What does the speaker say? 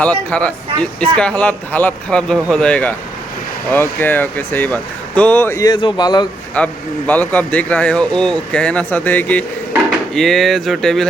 हालत खराब, इसका हालत खराब हो जाएगा। ओके ओके, सही बात। तो ये जो बालक को आप देख रहे हो, वो कहना चाहते हैं कि ये जो टेबल।